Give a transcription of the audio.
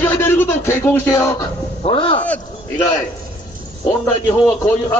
が出ることを警告しておく。ほら、以外、本来日本はこういう。